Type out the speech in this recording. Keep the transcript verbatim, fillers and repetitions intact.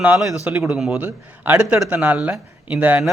நாளும் இதை சொல்லிக் கொடுக்கும்போது அடுத்தடுத்த நாளில் இந்த.